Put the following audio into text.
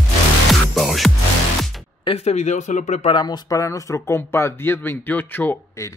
Este video se lo preparamos para nuestro compa 1028, el